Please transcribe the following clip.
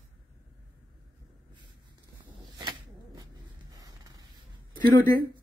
Kí ló dé?